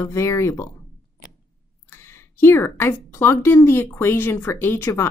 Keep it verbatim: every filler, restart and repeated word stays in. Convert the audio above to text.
Variable. Here, I've plugged in the equation for h of